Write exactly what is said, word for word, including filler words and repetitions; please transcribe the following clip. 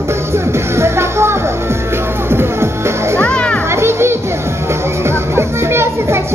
Вы готовы? Да! Победитель! Месяца.